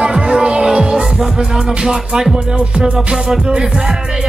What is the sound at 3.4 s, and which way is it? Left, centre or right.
Music, centre.